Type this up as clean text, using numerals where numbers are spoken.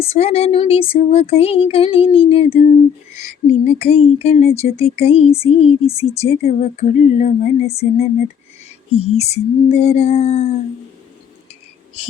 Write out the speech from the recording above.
ಸ್ವರ ನುಡಿಸುವ ಕೈಗಳೇ ನಿನದು. ನಿನ್ನ ಕೈಗಳ ಜೊತೆ ಕೈ ಸೇರಿಸಿ ಜಗವ ಕೊಳ್ಳೋ ಮನಸ್ಸು ನನ್ನದು. ಈ ಸುಂದರ.